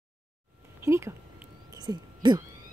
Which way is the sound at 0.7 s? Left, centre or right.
Centre.